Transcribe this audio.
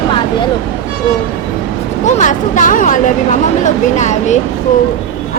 ပါစေအဲ့လိုဟိုကို့မှာဆူတောင်းရုံကလွယ်ပြီးဘာမှမလုပ်ပေးနိုင်ဘူးလေဟို။